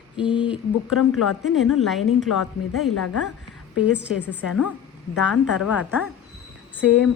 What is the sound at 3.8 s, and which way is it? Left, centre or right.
Speech, centre.